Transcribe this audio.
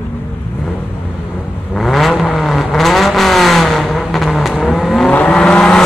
(no speech)